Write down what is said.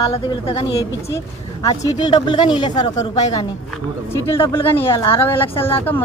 వాళ్ళతో వీళ్ళతో కానీ వేయించి ఆ చీటీల డబ్బులు కానీ ఇవ్వలేదు సార్. ఒక రూపాయి కానీ చీటీల డబ్బులు కానీ ఇవ్వాలి. 60 లక్షల దాకా.